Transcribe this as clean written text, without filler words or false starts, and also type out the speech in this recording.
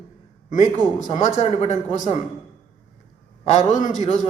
మీకు సమాచారాన్ని ఇవ్వడం కోసం ఆ రోజు నుంచి ఈ రోజు.